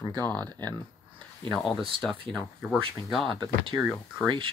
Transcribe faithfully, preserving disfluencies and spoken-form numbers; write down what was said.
From God, and, you know, all this stuff, you know, you're worshiping God, but the material creation.